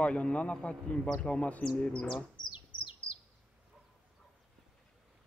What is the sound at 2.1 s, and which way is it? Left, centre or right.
Bird, left.